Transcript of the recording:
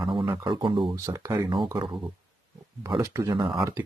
ಹಣವನ್ನು ಕಳ್ಕೊಂಡು ಸರ್ಕಾರಿ ನೌಕರರು ಬಹಳಷ್ಟು ಜನ ಆರ್ಥಿಕ.